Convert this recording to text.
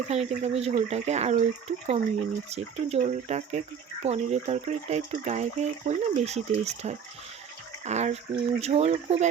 এখানে কিন্তু আমি ঝোলটাকে আরও একটু কমিয়ে নিচ্ছি। একটু ঝোলটাকে পনিরের তরকারিটা একটু গায়ে গায়ে করলে বেশি টেস্ট হয়। আর ঝোল খুব।